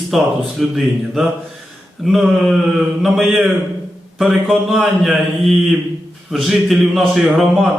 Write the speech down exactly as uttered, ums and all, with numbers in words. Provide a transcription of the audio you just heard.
Статус людині. Да? Ну, на моє переконання і жителів нашої громади.